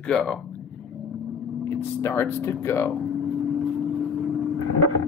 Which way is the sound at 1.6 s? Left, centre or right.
Left.